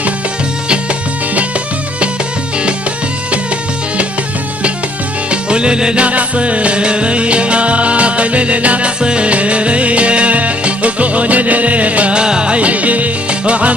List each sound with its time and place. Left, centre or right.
5.3 s music: right
6.0 s music: right
12.2 s music: right